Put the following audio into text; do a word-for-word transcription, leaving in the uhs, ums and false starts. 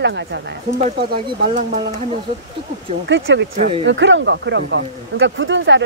말랑하잖아요. 곰발바닥이 말랑말랑하면서 두껍죠. 그렇죠, 그렇죠. 예, 예. 그런 거, 그런 거. 예, 예, 예. 그러니까 굳은 살을.